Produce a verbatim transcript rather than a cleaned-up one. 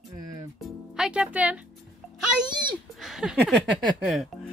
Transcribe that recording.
Hei, Captain. Hei!